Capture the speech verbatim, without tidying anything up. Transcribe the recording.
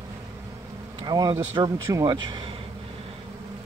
I don't want to disturb them too much.